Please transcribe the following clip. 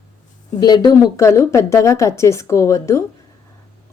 Bread ముక్కలు పెద్దగా cut చేసుకోవద్దు.